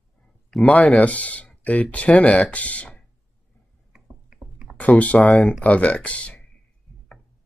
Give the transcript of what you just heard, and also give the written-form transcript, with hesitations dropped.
minus a 10x cosine of x.